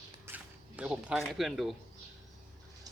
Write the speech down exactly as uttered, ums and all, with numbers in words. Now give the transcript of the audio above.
เดี๋ยวผมทางให้เพื่อนดู